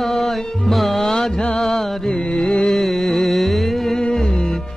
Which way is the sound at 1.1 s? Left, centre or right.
Centre.